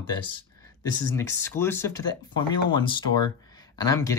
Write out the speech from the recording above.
This is an exclusive to the Formula One store, and I'm getting